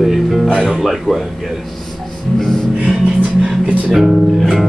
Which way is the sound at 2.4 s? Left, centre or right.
Centre.